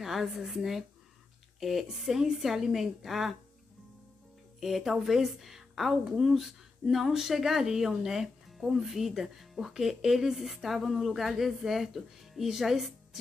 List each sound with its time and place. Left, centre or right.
0.0 s speech: centre
4.6 s a woman's voice: centre
8.5 s music: centre
8.8 s speech: centre